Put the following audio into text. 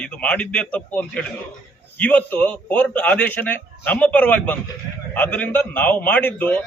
ಇದು ಮಾಡಿದ್ದೇ ತಪ್ಪು ಅಂತ ಹೇಳಿದ್ರು. ಇವತ್ತು ಕೋರ್ಟ್ ಆದೇಶನೇ ನಮ್ಮ ಪರವಾಗಿ ಬಂತು. ಅದರಿಂದ ನಾವು ಮಾಡಿದ್ದು.